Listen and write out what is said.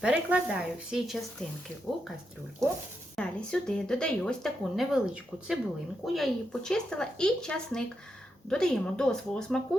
Перекладаю всі частинки у кастрюльку. Далі сюди додаю ось таку невеличку цибулинку, я її почистила, і часник. Додаємо до свого смаку.